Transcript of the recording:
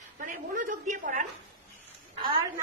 মানে মনোযোগ দিয়ে পড়ান। আর।